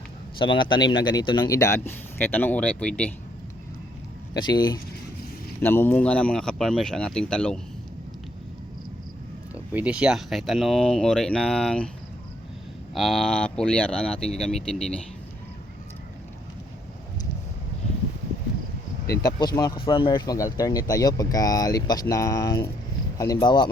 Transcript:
Sa mga tanim na ganito ng edad, kahit anong uri pwede. Kasi namumunga na mga ka-farmers ang ating talong. So, pwede siya kahit anong uri ng foliar ang ating gagamitin din eh. Then tapos mga ka-farmers, mag-alternate tayo pagkalipas ng halimbawa.